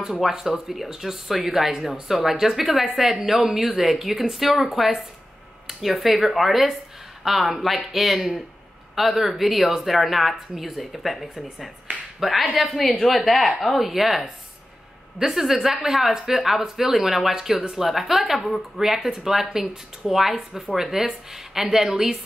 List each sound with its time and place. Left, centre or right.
0.0 s speech: centre
21.8 s a woman's voice: right